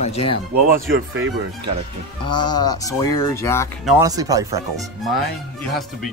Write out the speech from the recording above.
My jam. What was your favorite character? Sawyer, Jack. No, honestly, probably Freckles. Mine, it has to be